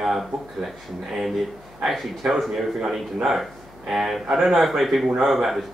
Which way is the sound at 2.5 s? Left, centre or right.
Centre.